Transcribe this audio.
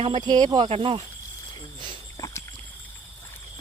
เฮามาเทผ่อกั๋นเนาะ